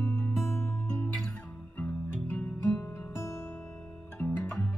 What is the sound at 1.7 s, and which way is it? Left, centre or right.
Music, centre.